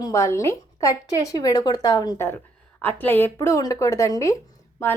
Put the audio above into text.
కుటుంబాలని కట్ చేసి విడగొడతా ఉంటారు. అట్లా ఎప్పుడూ ఉండకూడదండి.